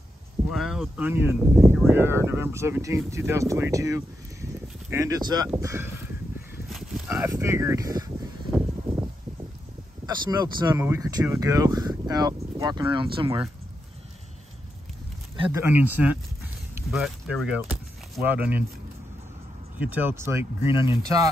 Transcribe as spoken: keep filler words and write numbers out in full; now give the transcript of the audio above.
Wild onion. Here we are, November seventeenth, two thousand twenty-two, and it's up. I figured I smelled some a week or two ago out walking around somewhere. Had the onion scent, but there we go. Wild onion. You can tell it's like green onion top.